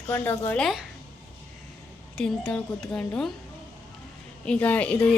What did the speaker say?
ಹೋಗೋಳೆ, ತಿಂತಾಳೆ ಕೂತ್ಕೊಂಡು. ಈಗ ಇದು.